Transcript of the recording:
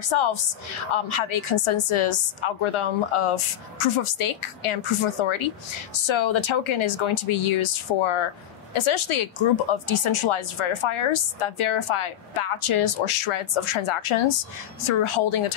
Ourselves have a consensus algorithm of proof of stake and proof of authority. So the token is going to be used for essentially a group of decentralized verifiers that verify batches or shreds of transactions through holding the